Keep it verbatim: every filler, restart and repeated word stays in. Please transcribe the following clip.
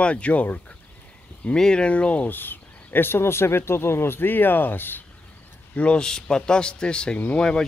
York. Mírenlos. Esto no se ve todos los días. Los patastes en Nueva